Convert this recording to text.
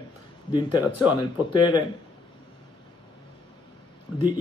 di interazione, il potere di